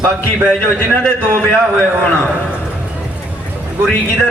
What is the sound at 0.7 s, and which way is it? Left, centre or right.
Speech, left.